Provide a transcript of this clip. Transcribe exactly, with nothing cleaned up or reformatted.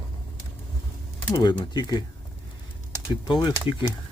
Ну, видно, тільки підпалив, тільки.